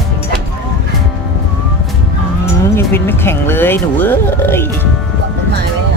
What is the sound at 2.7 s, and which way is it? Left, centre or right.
Speech, centre.